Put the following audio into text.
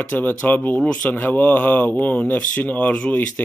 Ve tabi olursan hevaha o nefsin arzu ve istek.